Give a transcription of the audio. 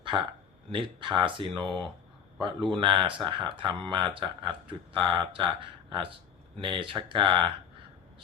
ummāpupphanibhāsino, varuṇā sahadhammā ca accutā ca anejakā,